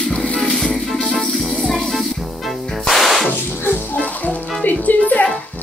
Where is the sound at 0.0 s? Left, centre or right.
Left.